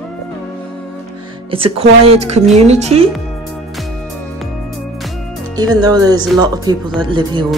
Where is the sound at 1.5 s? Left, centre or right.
Centre.